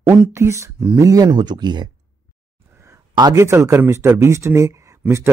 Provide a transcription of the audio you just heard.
29 million हो चुकी है। आगे चलकर मिस्टर बीस्ट ने मिस्टर।